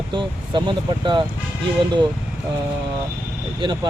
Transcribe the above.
ಮತ್ತು ಸಂಬಂಧಪಟ್ಟ ಈ ಒಂದು ಏನಪ್ಪ.